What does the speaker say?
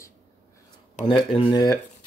On a une.